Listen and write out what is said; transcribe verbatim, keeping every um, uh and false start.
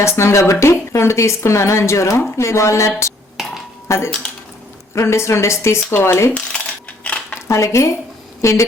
చేస్తున్నాను కాబట్టి రెండు తీసుకున్నాను అంజూరం. వాల్నట్ అది రెండేసి రెండేసి తీసుకోవాలి. అలాగే ఎండు.